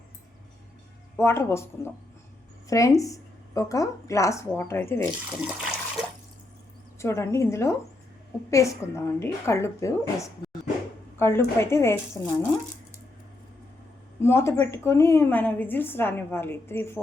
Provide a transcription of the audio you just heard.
Water పోసుకుందాం friends. ఒక glass water అయితే వేసుకుందాం. చూడండి, ఇందులో ఉప్పు వేసుకుందామండి. కళ్ళుప్పు వేసుకుందాం. కళ్ళుప్పు అయితే వేస్తున్నాను. మూత పెట్టుకొని మనం విజిల్స్ రానివ్వాలి. 3-4.